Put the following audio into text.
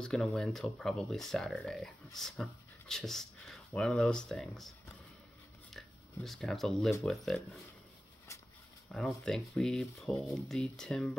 Going to win till probably Saturday. So just one of those things. I'm just gonna have to live with it. I don't think we pulled the Tim.